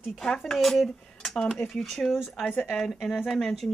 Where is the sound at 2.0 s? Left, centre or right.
Left.